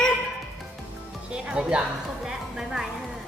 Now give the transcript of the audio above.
เคส ครบยัง ครบแล้ว bye bye เธอ